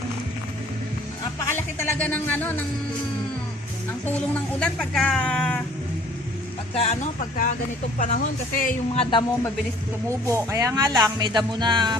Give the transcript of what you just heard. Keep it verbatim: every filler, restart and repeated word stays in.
Napakalaki talaga ng ano ng ng tulong ng ulan pagka pagka ano, pagka ganitong panahon kasi yung mga damo mabilis tumubo. Kaya nga lang may damo na.